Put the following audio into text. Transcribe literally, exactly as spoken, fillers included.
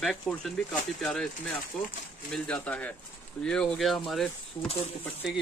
Back portion भी काफी प्यारा इसमें आपको मिल जाता है। तो ये हो गया हमारे सूट और दुपट्टे की।